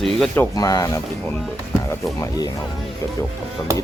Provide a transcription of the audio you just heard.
ซื้อกระจกมานะเป็นคนหากระจกมาเองครับมีกระจกกับสวิตช์